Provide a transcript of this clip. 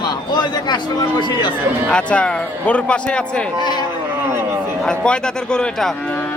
ওই যে কাস্টমার বসেই আছে। আচ্ছা, গরুর পাশেই আছে। আর কয় দাঁতের গরু এটা?